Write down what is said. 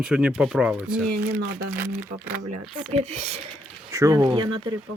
Сьогодні поправиться. Не, не надо мені поправлятися. Чого? Я на три.